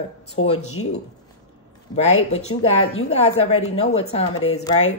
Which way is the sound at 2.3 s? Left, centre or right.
Left.